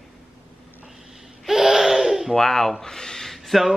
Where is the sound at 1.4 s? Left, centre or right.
Centre.